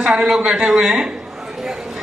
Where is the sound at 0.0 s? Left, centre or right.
Centre.